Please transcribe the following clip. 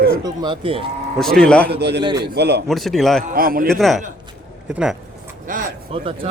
YouTube में आती है। முடிச்சிட்டீங்களா? बोलो. முடிச்சிட்டீங்களா? கித்தனை கித்தனை? बहुत अच्छा.